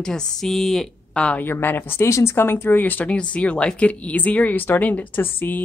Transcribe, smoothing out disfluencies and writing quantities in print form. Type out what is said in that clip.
To see your manifestations coming through. You're starting to see your life get easier. You're starting to see